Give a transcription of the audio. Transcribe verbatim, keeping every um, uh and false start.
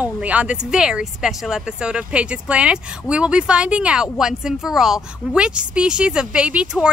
Only on this very special episode of Paige's Planet, we will be finding out once and for all which species of baby tortoise.